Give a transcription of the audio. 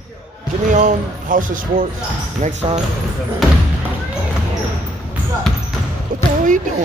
Can he own House of Sports next time? What the hell are you doing?